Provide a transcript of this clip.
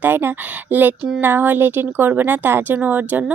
তাই না? লেট্রিন না হয় লেট্রিন করবে না, তার জন্য ওর জন্য।